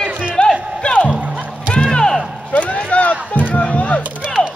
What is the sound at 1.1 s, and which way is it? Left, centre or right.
Music, right.